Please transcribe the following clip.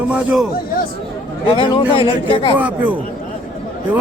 સમાજો કે જેમણે અમને ટેકો આપ્યો. એવા.